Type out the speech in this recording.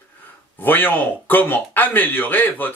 Voyons comment améliorer votre